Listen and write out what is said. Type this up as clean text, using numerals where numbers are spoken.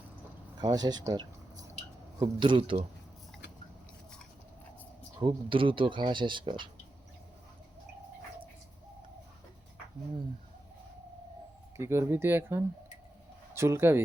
খাওয়া শেষ কর, খুব দ্রুত, খুব দ্রুত খাওয়া শেষ কর। কি করবি তুই এখন? চুলকাবি?